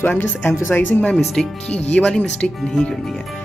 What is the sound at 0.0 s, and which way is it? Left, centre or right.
Speech, left.